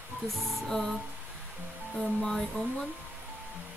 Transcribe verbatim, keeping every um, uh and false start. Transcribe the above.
This is uh, uh, my own one.